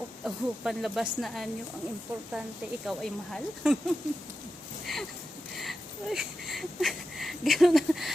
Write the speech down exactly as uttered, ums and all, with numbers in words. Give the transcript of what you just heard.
O panlabas na anyo, ang importante ikaw ay mahal. Ganun.